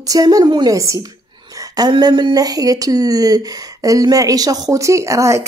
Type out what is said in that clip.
الثمن مناسب. اما من ناحية المعيشة خوتي راه.